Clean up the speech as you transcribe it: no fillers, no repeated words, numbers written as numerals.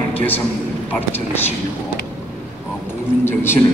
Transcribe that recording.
개성 발전시키고 국민정신을.